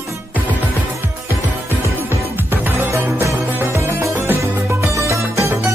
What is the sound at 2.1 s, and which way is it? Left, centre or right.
Music, right.